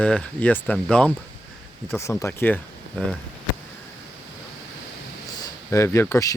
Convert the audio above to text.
Jest ten dąb i to są takie wielkości.